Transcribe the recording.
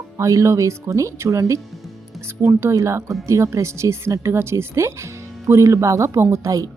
ఆయిల్లో వేసుకొని చూడండి, స్పూన్తో ఇలా కొద్దిగా ప్రెస్ చేసినట్టుగా చేస్తే పూరీలు బాగా పొంగుతాయి.